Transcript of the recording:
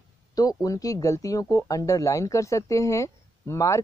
तो उनकी गलतियों को अंडरलाइन कर सकते हैं, मार्क।